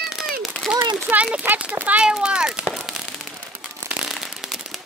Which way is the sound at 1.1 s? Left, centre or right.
Right.